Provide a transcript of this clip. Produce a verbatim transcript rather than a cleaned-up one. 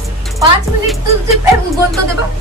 पाँच मिनट तो जे गोन तो देबा।